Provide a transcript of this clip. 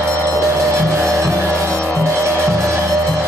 (no speech)